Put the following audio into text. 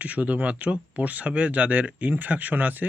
শুধুমাত্র প্রস্রাবে যাদের ইনফেকশন আছে।